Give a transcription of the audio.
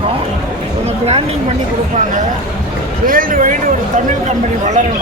இவங்க பிராண்டிங் பண்ணி கொடுப்பாங்க. வேர்ல்டு வைடு ஒரு தமிழ் கம்பெனி வளரணும்.